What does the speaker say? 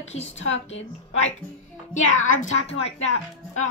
He's talking. Like, yeah, I'm talking like that.